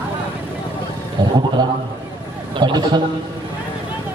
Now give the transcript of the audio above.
Good condition.